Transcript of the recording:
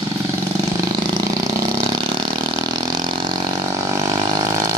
(no speech)